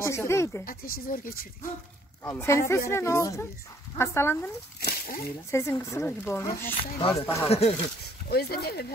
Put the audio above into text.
Neydi? Ateşi zor geçirdik. Senin sesine ne oldu? Hastalandın mı? Sesin kısılır gibi olmuş. O yüzden değil mi?